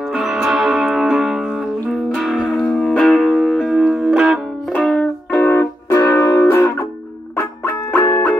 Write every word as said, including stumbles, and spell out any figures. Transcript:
(no speech)